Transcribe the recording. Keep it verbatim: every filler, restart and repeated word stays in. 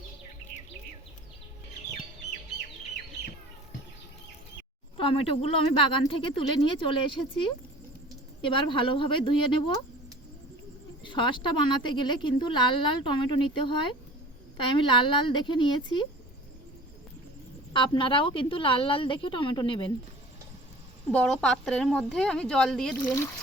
টমেটোগুলো আমি বাগান থেকে তুলে নিয়ে চলে এসেছি। এবার ভালোভাবে ধুয়ে নেব। সসটা বানাতে গেলে কিন্তু লাল লাল টমেটো নিতে হয়, তাই আমি লাল লাল দেখে নিয়েছি। আপনারাও কিন্তু লাল লাল দেখে টমেটো নেবেন। বড় পাত্রের মধ্যে আমি জল দিয়ে ধুয়ে নিচ্ছি।